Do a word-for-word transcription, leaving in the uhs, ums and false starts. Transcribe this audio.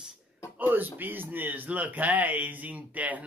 Os business locais internos.